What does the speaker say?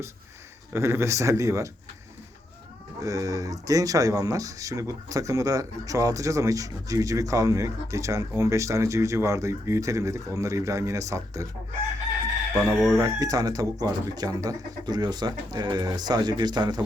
Öyle bir özelliği var. Genç hayvanlar. Şimdi bu takımı da çoğaltacağız ama hiç civcivi kalmıyor. Geçen 15 tane civciv vardı. Büyütelim dedik. Onları İbrahim yine sattı. Bana Vorwerk bir tane tavuk vardı dükkanda duruyorsa. Sadece bir tane tavuk.